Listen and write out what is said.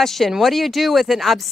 Question, what do you do with an